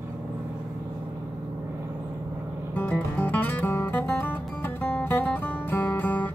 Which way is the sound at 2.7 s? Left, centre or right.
Left.